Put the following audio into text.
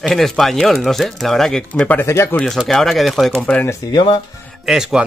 En español, no sé, la verdad que me parecería curioso que ahora que dejo de comprar en este idioma es cuando.